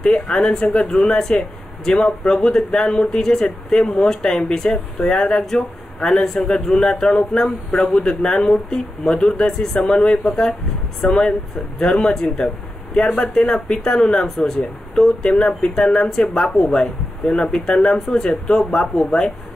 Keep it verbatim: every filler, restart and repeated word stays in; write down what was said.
તે આનંદ શંકર ધ્રુવના છે, જેમાં પ્રબુદ્ધ જ્ઞાનમૂર્તિ જે છે તે મોસ્ટ આઈએમપી છે, તો યાદ રાખજો. આનંદ શંકર ધ્રુવના ત્રણ ઉપનામ: પ્રબુદ્ધ જ્ઞાનમૂર્તિ, મધુરદર્શી સમન્વય પ્રકાર, સમય ધર્મચિંતક. ત્યારબાદ તેના પિતાનું નામ શું છે? તો તેમના પિતાનું નામ છે બાપુભાઈ. તેમના પિતાનું નામ શું છે? તો બાપુભાઈ.